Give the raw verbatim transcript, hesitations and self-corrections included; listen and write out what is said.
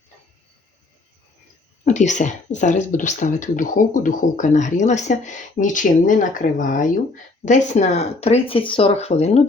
От і все. Зараз буду ставити в духовку. Духовка нагрілася, нічим не накриваю. Десь на тридцять-сорок хвилин. Ну,